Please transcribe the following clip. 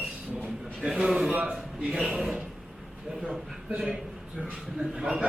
대표로 누가 얘기할 거예요? 대표.